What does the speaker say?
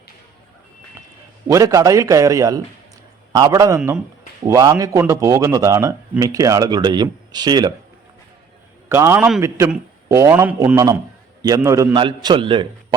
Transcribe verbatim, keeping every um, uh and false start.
ഒരു കടയിൽ കയറിയാൽ അവിടെ നിന്നും വാങ്ങിക്കൊണ്ട് പോകുന്നതാണ് മിക്ക ആളുകളുടെയും ശീലം. കാണം വിറ്റും ഓണം ഉണ്ണണം എന്നൊരു നൽചൊല്ല്.